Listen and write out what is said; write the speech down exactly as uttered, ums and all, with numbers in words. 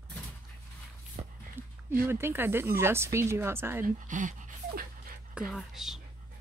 You would think I didn't just feed you outside. Gosh.